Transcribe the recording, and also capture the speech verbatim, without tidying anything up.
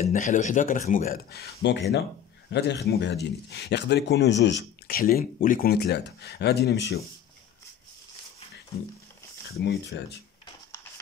عندنا حاله وحده كنخدموا بهذا. Donc هنا غادي نخدموا بهادي نيت، يقدر يكونوا جوج كحلين ولا يكونوا ثلاثة. غادي نمشيو نخدموا يد في هادي.